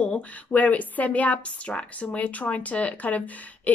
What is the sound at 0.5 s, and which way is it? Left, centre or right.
A woman's voice, left.